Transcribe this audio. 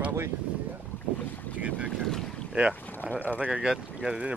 Probably. Did you get a picture? Yeah, I think I got it in.